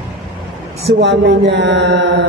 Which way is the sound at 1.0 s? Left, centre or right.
Right.